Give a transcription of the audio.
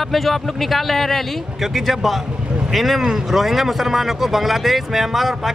में जो आप लोग निकाल रहे हैं रैली, क्योंकि जब इन रोहिंग्या मुसलमानों को बांग्लादेश, म्यांमार और